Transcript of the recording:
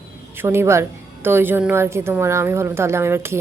শনিবার, তো ওই জন্য আর কি তোমার আমি ভাবলাম তাহলে আমি এবার খেয়ে।